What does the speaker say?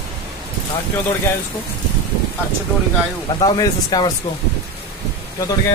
हाँ, क्यों तोड़ के आए उसको? अच्छे तोड़ के आए हूँ। बताओ मेरे सब्सक्राइबर्स को क्यों तोड़ के आए?